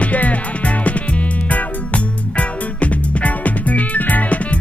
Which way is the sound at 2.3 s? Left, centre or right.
Left.